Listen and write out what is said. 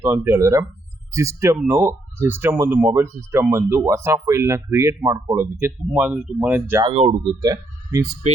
ಅಂತ ಹೇಳಿದ್ರೆ, ಸಿಸ್ಟಮ್ ಒಂದು ಮೊಬೈಲ್ ಸಿಸ್ಟಮ್ ಬಂದು ಹೊಸ ಫೈಲ್ನ ಕ್ರಿಯೇಟ್ ಮಾಡ್ಕೊಳ್ಳೋದಕ್ಕೆ ತುಂಬ ಅಂದರೆ ತುಂಬಾನೇ ಜಾಗ ಹುಡುಕುತ್ತೆ, ಮೀನ್ಸ್.